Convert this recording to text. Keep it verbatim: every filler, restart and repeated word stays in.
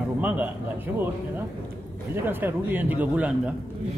Rumah nggak nggak disebut, ya kan? Ini kan saya rugi yang tiga bulan dah.